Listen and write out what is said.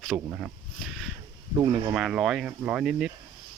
สูงนะครับ ลูกหนึ่งประมาณ100ครับ100นิดๆ